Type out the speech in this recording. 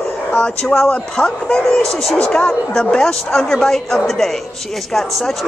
Chihuahua pug, maybe? So she's got the best underbite of the day. She has got such